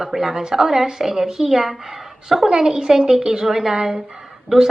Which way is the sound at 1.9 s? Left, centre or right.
Centre.